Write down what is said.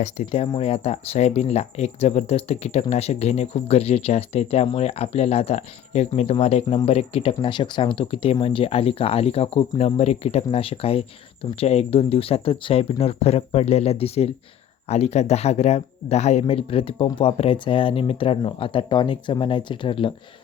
असते. त्यामुळे आता सोयाबीनला एक जबरदस्त कीटकनाशक घेणे खूप गरजेचे असते. त्यामुळे आपल्याला आता एक मी तुम्हाला एक नंबर एक कीटकनाशक सांगतो की ते म्हणजे आलिका. आलिका खूप नंबर एक कीटकनाशक आहे. तुमच्या 1-2 दिवसातच सोयाबीनवर फरक पडलेला दिसेल. आलिका 10 ग्रॅम 10 ml प्रतिपंप वापरायचा आहे. आणि मित्रांनो, आता टॉनिकचं म्हणायचं ठरलं.